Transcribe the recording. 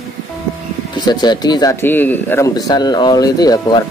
Bisa jadi tadi rembesan oli itu ya keluar.